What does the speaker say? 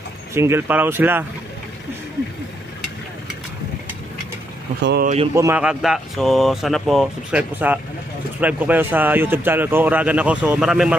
Single pa raw sila. So yun po mga kaagta. So sana po subscribe ko kayo sa YouTube channel ko, Uragan Ako. So maraming